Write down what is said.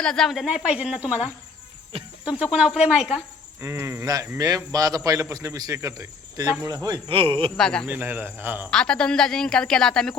चला जाऊन द्या, नाही पाहिजे ना तुम्हाला. तुमचं कोणावर प्रेम आहे का? नाही, मी माझा पहिल्यापासून विषय कट आहे, त्याच्यामुळे होय. बघा. मी नाही हा. आता धनराज इन्कार केला, आता मी.